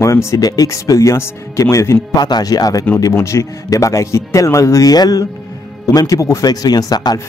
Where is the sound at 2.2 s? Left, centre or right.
Left.